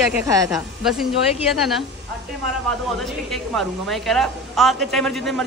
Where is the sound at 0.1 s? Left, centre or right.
Centre.